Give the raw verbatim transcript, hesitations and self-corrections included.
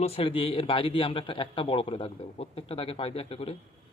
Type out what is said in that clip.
ছেড়ে দিয়ে এর বাইরে দিয়ে আমরা একটা একটা বড় করে দাগ দেবো। প্রত্যেকটা দাগের পায়ে দিয়ে একটা করে।